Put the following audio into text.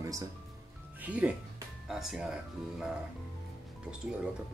Mesa, gire hacia la postura de la otra